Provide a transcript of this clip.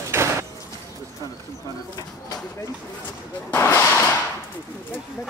This kind of some kind of.